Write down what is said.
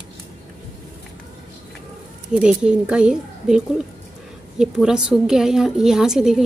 ये देखिए इनका ये बिल्कुल ये पूरा सूख गया है। यहाँ से देखिए।